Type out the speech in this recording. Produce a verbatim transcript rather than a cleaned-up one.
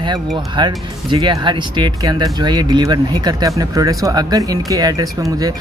है वो हर जगह हर स्टेट के अंदर जो है ये डिलीवर नहीं करते अपने प्रोडक्ट्स को। अगर इनके एड्रेस पे मुझे।